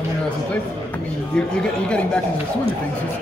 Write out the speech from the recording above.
Someone who hasn't played. I mean, you're getting back into the swing of things.